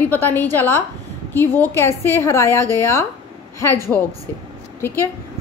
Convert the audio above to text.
पता नहीं चला कि वो कैसे हराया गया हेजहॉग से, ठीक है।